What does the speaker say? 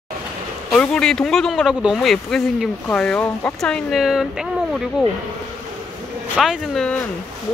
얼굴이 동글동글하고 너무 예쁘게 생긴 국화예요. 꽉 차있는 땡몽울이고 사이즈는